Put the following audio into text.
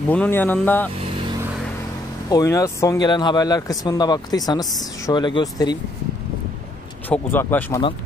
Bunun yanında oyuna son gelen haberler kısmında baktıysanız şöyle göstereyim. Çok uzaklaşmadan.